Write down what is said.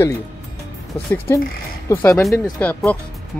के लिए। तो 16 टू 17 इसका अप्रॉक्स।